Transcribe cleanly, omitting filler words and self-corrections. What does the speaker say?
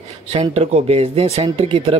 Centre को भेज दें। सेंटर की तरफ।